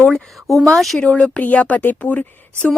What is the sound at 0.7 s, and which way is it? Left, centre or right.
Speech, centre.